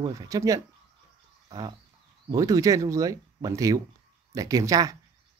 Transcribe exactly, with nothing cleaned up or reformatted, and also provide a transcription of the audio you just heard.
Nuôi phải chấp nhận à, bới từ trên xuống dưới bẩn thỉu để kiểm tra.